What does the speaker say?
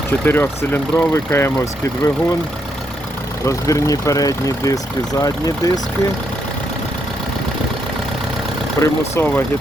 Чотирьохциліндровий КМовський двигун, розбірні передні диски, задні диски, примусова.